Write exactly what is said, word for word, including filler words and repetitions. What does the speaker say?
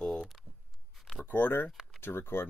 Recorder to record.